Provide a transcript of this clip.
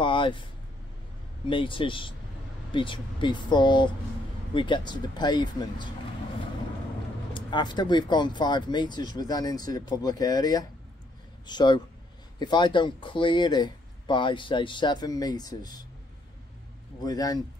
5 meters before we get to the pavement. After we've gone 5 meters, we're then into the public area. So if I don't clear it by, say, 7 meters, we're then